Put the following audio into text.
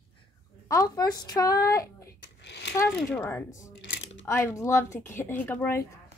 I'll first try passenger runs. I would love to take a break.